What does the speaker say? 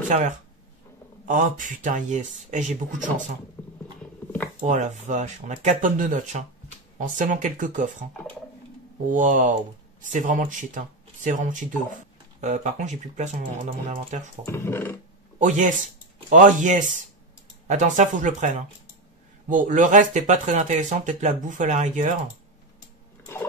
Serveur. Oh putain, yes. Eh, j'ai beaucoup de chance, hein. Oh la vache, on a 4 pommes de notch, hein. En seulement quelques coffres, hein. Waouh. C'est vraiment cheat, hein. C'est vraiment cheat de ouf. Par contre, j'ai plus de place dans mon inventaire, je crois. Oh yes. Oh yes. Attends, ça, faut que je le prenne, hein. Bon, le reste est pas très intéressant. Peut-être la bouffe à la rigueur.